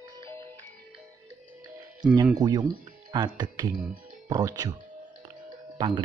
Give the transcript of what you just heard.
Nyengkuyung adeging praja.